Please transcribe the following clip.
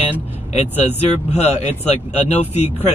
It's a zero. It's like a no fee credit.